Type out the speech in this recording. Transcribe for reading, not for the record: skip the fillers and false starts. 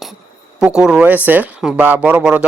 পুকুর রয়েছে বা বড় বড়।